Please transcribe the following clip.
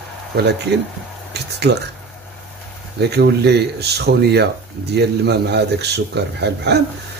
ولكن كتطلق غير كيولي السخونيه ديال الماء مع داك السكر بحال بحال.